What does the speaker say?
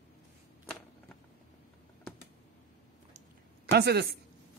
完成です。